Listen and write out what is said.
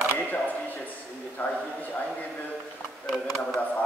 Pakete, auf die ich jetzt im Detail hier nicht eingehen will, wenn aber da Fragen